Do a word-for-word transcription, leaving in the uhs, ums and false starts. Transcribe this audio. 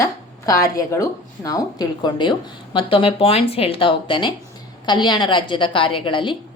ಕಾರ್ಯಗಳು ನಾವು ತಿಳ್ಕೊಂಡೆವು. ಮತ್ತೊಮ್ಮೆ ಪಾಯಿಂಟ್ಸ್ ಹೇಳ್ತಾ ಹೋಗ್ತೇನೆ. ಕಲ್ಯಾಣ ರಾಜ್ಯದ ಕಾರ್ಯಗಳಲ್ಲಿ.